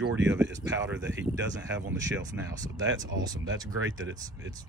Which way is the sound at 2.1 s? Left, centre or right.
Centre.